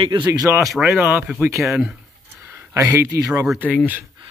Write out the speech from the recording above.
Take this exhaust right off if we can. I hate these rubber things.